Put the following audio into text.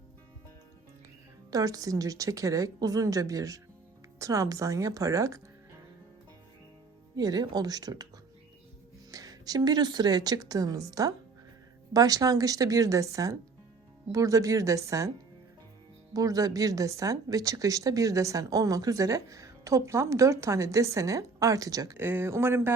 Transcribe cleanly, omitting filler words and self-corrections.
4 zincir çekerek uzunca bir trabzan yaparak yeri oluşturduk. Şimdi bir üst sıraya çıktığımızda başlangıçta bir desen, burada bir desen, burada bir desen ve çıkışta bir desen olmak üzere toplam 4 tane desene artacak. Umarım.